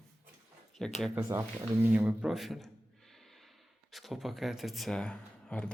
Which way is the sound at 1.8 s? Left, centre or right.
Right.